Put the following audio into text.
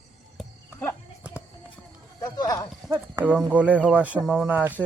এবং গোলে হওয়ার সম্ভাবনা আছে।